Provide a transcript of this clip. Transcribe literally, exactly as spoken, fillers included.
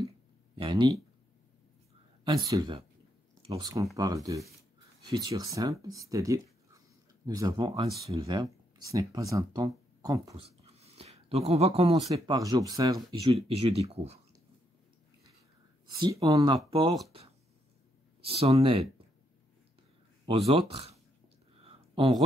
يعني un seul verbe. Lorsqu'on parle de futur simple, c'est-à-dire nous avons un seul verbe, ce n'est pas un temps composé. Donc on va commencer par j'observe et je, et je découvre. Si on apporte son aide aux autres, on.